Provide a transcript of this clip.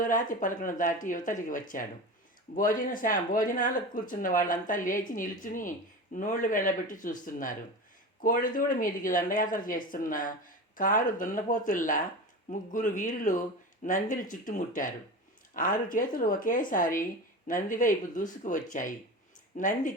రాతి పలకను దాటి యువతలికి వచ్చాడు. భోజనాలకు కూర్చున్న వాళ్ళంతా లేచి నిలుచుని నోళ్లు వెళ్ళబెట్టి చూస్తున్నారు. కోడిదూడ మీదికి దండయాత్ర చేస్తున్న కారు దున్నపోతుల్లా ముగ్గురు వీరులు నందిని చుట్టుముట్టారు. ఆరు చేతులు ఒకేసారి నంది వైపు దూసుకు వచ్చాయి. నంది.